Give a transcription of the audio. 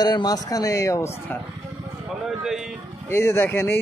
মাঝখানে এই অবস্থা। এই যে দেখেন, এই।